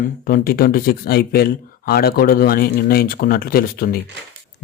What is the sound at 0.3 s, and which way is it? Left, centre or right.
Speech, left.